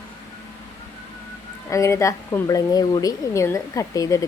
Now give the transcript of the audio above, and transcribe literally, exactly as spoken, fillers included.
അങ്ങനെ ഇതാ കുമ്പളങ്ങ കൂടി ഇനിയൊന്ന് കട്ട് ചെയ്തെടുക്കാം.